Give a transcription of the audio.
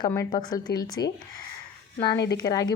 Comment ಬಾಕ್ಸಲ್ಲಿ ತಿಳಿಸಿ. ನಾನು ಇದಕ್ಕೆ ರಾಗಿ.